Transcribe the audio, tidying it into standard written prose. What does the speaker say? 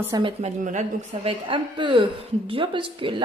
À mettre ma limonade, donc ça va être un peu dur parce que là.